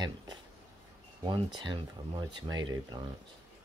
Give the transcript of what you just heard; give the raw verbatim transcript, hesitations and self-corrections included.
Tenth, one tenth of my tomato plants.